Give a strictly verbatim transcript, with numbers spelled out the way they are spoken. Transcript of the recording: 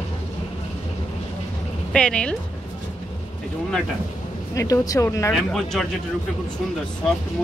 Panel. এই যে ওড়নাটা, এটা হচ্ছে ওড়নার এমবোস জর্জেটের উপরে খুব সুন্দর সফট।